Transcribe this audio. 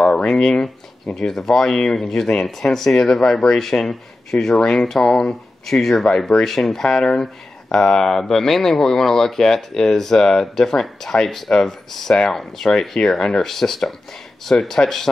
Ringing. You can choose the volume, you can choose the intensity of the vibration, choose your ringtone, choose your vibration pattern. But mainly what we want to look at is different types of sounds right here under system. So touch.